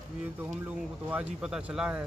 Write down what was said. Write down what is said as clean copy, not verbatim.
ये तो हम लोगों को तो आज ही पता चला है।